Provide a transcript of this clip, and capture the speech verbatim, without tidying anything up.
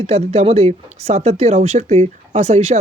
त्या त्यामध्ये सातत्य राहू शकते, असा इशारा.